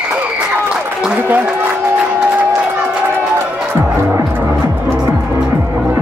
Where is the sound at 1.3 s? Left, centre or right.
Right.